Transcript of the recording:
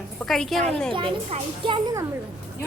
അപ്പൊ കഴിക്കാൻ വന്നതല്ലേ? കഴിക്കാനും നമ്മൾ വന്നു.